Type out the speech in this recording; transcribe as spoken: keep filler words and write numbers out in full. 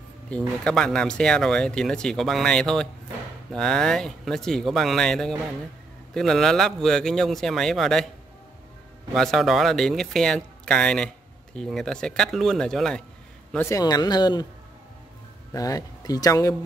Thì các bạn làm xe rồi ấy, thì nó chỉ có bằng này thôi. Đấy, nó chỉ có bằng này thôi các bạn nhé. Tức là nó lắp vừa cái nhông xe máy vào đây. Và sau đó là đến cái phe cài này thì người ta sẽ cắt luôn ở chỗ này. Nó sẽ ngắn hơn. Đấy, thì trong cái.